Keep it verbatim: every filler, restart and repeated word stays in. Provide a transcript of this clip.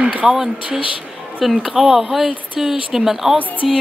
Einen grauen Tisch, so ein grauer Holztisch, den man auszieht.